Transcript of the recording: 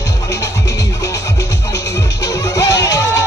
(no speech)